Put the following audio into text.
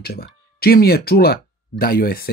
Čim je čula da joj se